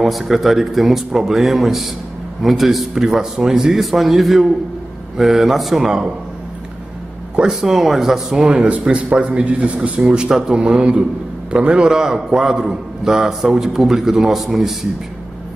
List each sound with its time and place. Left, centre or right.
0.0 s a man's voice: centre
7.3 s a man's voice: centre
8.4 s a man's voice: centre